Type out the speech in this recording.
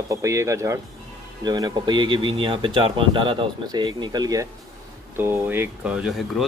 पपैये का झाड़, जो मैंने पपैये की बीज यहाँ पे 4-5 डाला था, उसमें से एक निकल गया है, तो एक जो है ग्रोथ।